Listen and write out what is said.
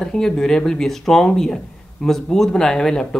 रखेंगे, ड्यूरेबल भी है, स्ट्रॉन्ग भी है, मजबूत बनाया हुआ लैपटॉप।